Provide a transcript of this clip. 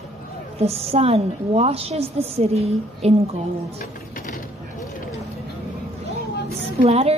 The sun washes the city in gold. Splatter.